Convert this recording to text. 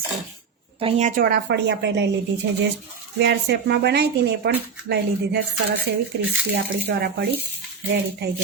તો અહીંયા ચોળાફળી આપણે લઈ લીધી છે, જે સ્ક્વેર શેપમાં બનાવી હતી ને એ પણ લઈ લીધી છે. સરસ એવી ક્રિસ્પી આપણી ચોરાફળી રેડી થઈ ગઈ.